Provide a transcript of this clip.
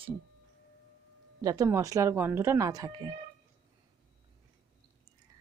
যাতে মশলার গন্ধটা না থাকে।